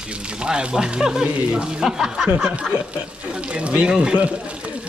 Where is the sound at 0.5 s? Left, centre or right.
Right.